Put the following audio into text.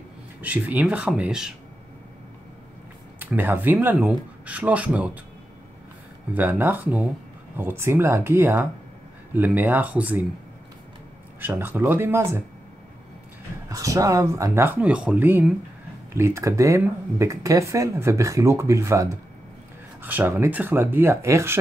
75 מהווים לנו 300, ואנחנו רוצים להגיע ל-100%, שאנחנו לא יודעים מה זה. עכשיו אנחנו יכולים להתקדם בכפל ובחילוק בלבד. עכשיו אני צריך להגיע איכשהו.